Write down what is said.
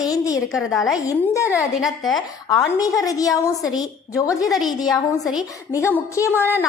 சேர்ந்து இருக்கிறதால இந்த தினத்தை ஆன்மீக ரீதியாகவும் சரி, ஜோதிட ரீதியாகவும் சரி மிக முக்கியமான